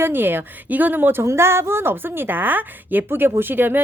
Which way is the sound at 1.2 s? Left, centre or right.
Right.